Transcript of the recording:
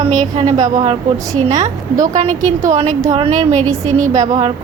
আমি এখানে ব্যবহার করছি না। দোকানে কিন্তু অনেক ধরনের মেডিসিনই ব্যবহার।